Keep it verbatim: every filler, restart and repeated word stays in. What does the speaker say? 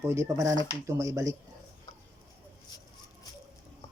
Pwede pa ba natin ito maibalik.